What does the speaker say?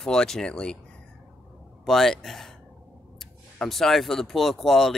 Unfortunately. But I'm sorry for the poor quality.